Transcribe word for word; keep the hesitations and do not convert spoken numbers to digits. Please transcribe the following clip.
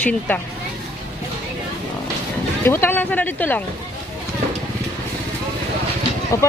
Sinta. Ibutang lang sana dito lang. O.